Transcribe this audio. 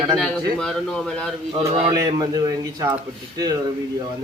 நடந்துச்சு. சுமார் நார்மலா ஒரு ஒரு ரோலையும் வந்து வாங்கி சாப்பிட்டுட்டு ஒரு வீடியோ வந்து.